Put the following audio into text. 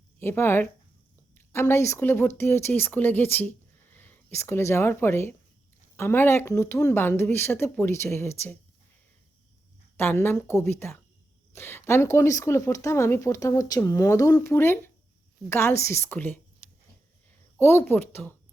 এবার আমরা স্কুলে ভর্তি হয়েছি, স্কুলে গেছি। স্কুলে যাওয়ার পরে আমার এক নতুন বান্ধবীর সাথে পরিচয় হয়েছে, তার নাম কবিতা। তা আমি কোন স্কুলে পড়তাম? আমি পড়তাম হচ্ছে মদনপুরের গার্লস স্কুলে। ও পড়তো।